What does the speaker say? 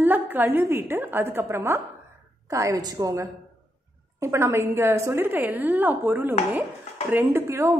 கழுவிட்டு அதுக்கப்புறமா காய வச்சுக்கோங்க. இப்போ நம்ம இங்கே சொல்லியிருக்க எல்லா பொருளுமே 2 கிலோ.